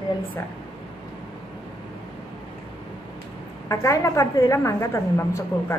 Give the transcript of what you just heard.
Realizar. Acá en la parte de la manga también vamos a colocar